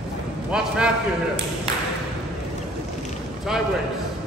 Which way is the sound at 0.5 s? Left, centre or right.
Centre.